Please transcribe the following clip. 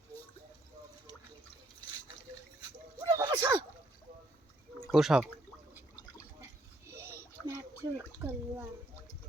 কোসব।